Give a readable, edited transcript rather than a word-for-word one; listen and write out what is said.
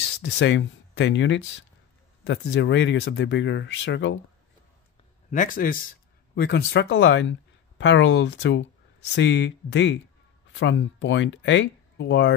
It's the same 10 units. That's the radius of the bigger circle. Next is we construct a line parallel to CD from point A toward.